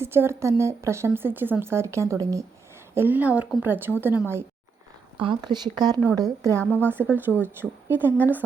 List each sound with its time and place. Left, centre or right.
0.0 s speech: centre
6.6 s speech: centre
6.9 s speech: centre